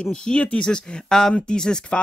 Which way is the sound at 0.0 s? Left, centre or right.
Centre.